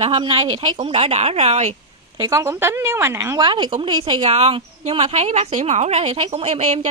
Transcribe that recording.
Là hôm nay thì thấy cũng đỡ đỡ rồi. Thì con cũng tính nếu mà nặng quá thì cũng đi Sài Gòn, nhưng mà thấy bác sĩ mổ ra thì thấy cũng êm êm cho.